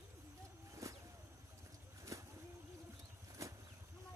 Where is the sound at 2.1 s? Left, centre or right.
Right.